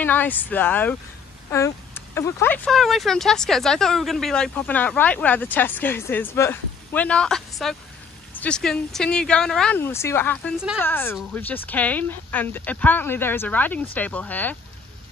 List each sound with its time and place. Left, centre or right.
0.0 s speech: centre